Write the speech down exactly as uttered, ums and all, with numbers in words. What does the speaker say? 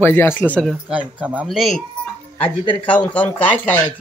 पाहिजे असलं सगळं. काय खमामले आजी तरी खाऊन खाऊन काय खायची.